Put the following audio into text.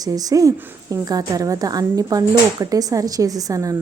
చేసి ఇంకా తర్వాత అన్ని పనులు ఒకటేసారి చేసేసాను.